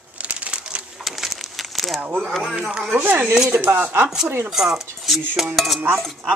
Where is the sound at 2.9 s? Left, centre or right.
Right.